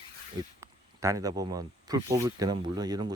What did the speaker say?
다니다 보면 풀 뽑을 때는 물론 이런 거.